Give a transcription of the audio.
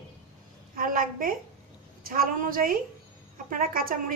আর লাগবে ঝাল অনুযায়ী আপনারা কাঁচামরিচ।